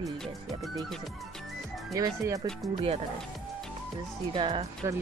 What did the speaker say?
ली guys, यहाँ पे देख ही सकते हो। ये वैसे यहाँ पे टूट गया था गाइस, सीधा कर।